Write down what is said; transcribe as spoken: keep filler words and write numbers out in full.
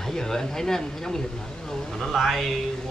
Nãy giờ em thấy nó em thấy giống như thịt lợn luôn. Mà nó lai.